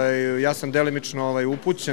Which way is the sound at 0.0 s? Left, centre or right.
Left.